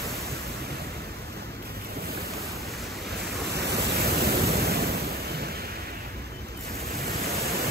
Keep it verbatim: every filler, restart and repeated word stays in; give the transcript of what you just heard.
(no speech)